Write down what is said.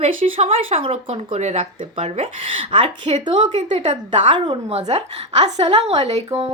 বেশি সময় সংরক্ষণ করে রাখতে পারবে, আর খেতেও কিন্তু এটা দারুণ মজার। আসসালামু আলাইকুম।